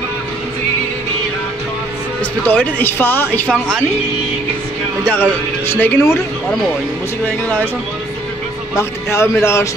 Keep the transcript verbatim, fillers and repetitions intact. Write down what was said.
Das bedeutet, ich fahre, ich fange an mit der Schneckenudel. Warte mal, die Musik ein wenig leiser. Macht er mit der